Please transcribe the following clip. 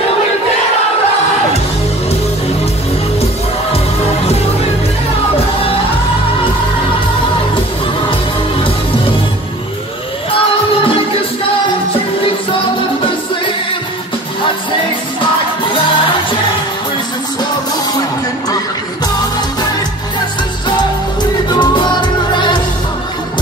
We feel alright.